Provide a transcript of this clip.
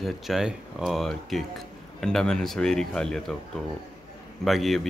चाय और केक, अंडा मैंने सवेरे ही खा लिया था, तो बाकी अभी।